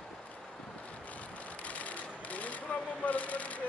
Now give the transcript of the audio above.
손 한 번만 흔들어 주세요.